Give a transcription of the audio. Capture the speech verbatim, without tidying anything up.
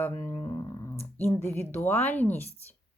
індивідуальність.